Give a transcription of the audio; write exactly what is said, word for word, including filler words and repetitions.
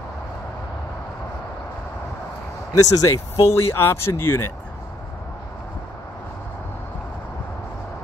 This is a fully optioned unit.